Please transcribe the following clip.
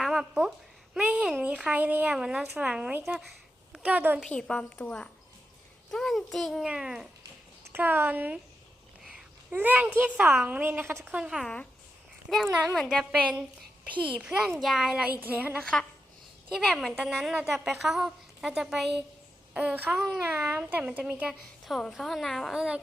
มาปุ๊บไม่เห็นมีใครเลยอะเหมือนเราสว่างไม่ก็โดนผีปลอมตัว ก็มันจริงอ่ะ คน เรื่องที่สองเลยนะคะทุกคนค่ะ เรื่องนั้นเหมือนจะเป็นผีเพื่อนยายเราอีกแล้วนะคะ ที่แบบเหมือนตอนนั้นเราจะไปเข้าห้องเราจะไปเข้าห้องน้ำแต่มันจะมีการโถงเข้าห้องน้ำเรา